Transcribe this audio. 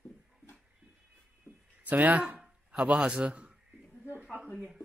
怎么样？好不好吃？好可以。